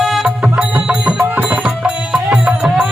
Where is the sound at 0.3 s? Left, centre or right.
Centre.